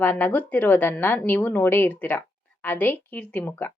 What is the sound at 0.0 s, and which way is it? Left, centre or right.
A woman's voice, left.